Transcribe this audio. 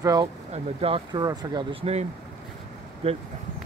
And the doctor, I forgot his name, that